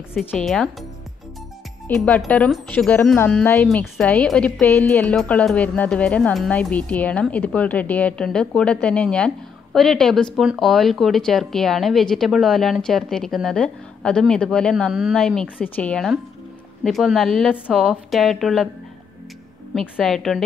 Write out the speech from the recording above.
Mix ചെയ്യാം. ഈ ബട്ടറും ഷുഗറും നന്നായി മിക്സായി ഒരു pale yellow colour വരുന്നത് വരെ നന്നായി ബീറ്റ് ചെയ്യണം. ഇതിപ്പോൾ റെഡി ആയിട്ടുണ്ട്. കൂടെ തന്നെ ഞാൻ 1 table spoon oil കൂടി ചേർക്കുകയാണ്. വെജിറ്റബിൾ ഓയിലാണ് ചേർത്തിരിക്കുന്നത്. അതും ഇതുപോലെ നന്നായി മിക്സ് ചെയ്യണം. ഇതിപ്പോൾ നല്ല സോഫ്റ്റായിട്ടുള്ള മിക്സ് ആയിട്ടുണ്ട്.